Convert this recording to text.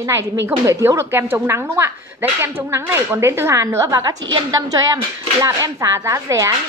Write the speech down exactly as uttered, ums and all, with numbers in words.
Này thì mình không thể thiếu được kem chống nắng đúng không ạ? Đấy, kem chống nắng này còn đến từ Hàn nữa, và các chị yên tâm cho em là em xả giá rẻ.